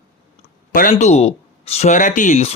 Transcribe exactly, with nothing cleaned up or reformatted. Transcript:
परंतु शहरातील.